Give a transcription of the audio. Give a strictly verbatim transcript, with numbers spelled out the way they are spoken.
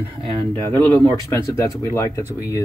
And uh, they're a little bit more expensive. That's what we like. That's what we use.